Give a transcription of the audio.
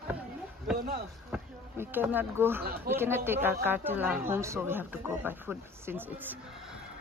We cannot take our car till our home, so we have to go by foot since it's